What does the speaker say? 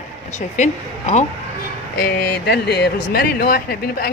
شايفين اهو. ده الروزماري اللي هو إحنا بنبقى.